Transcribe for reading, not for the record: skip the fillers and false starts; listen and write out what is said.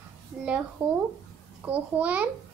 له كفوا.